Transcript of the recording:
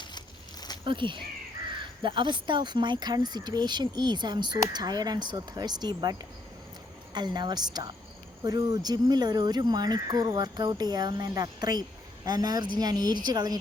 Okay, the അവസ്ഥ of my current situation is I am so tired and so thirsty, but I never stop. ഒരു ജിമ്മിൽ ഒരു മണിക്കൂർ workout ചെയ്യാവുന്നതിന്റെ അത്രയും energy ഞാൻ എരിച്ച് കളഞ്ഞിട്ട്.